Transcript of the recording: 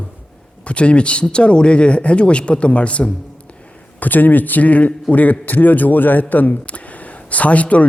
부처님이 진짜로 우리에게 해주고 싶었던 말씀, 부처님이 진리를 우리에게 들려주고자 했던 40도를.